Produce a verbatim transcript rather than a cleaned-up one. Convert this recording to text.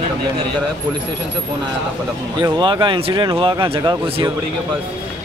Complaint नहीं कराया, police station से फ़ोन आया था फलकनुमा। ये हुआ का इंसिडेंट हुआ कहाँ, जगह कौन सी? झोपड़ी के पास।